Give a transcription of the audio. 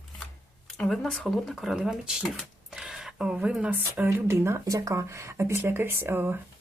Ви в нас холодна королева мечів. Ви в нас людина, яка після якихось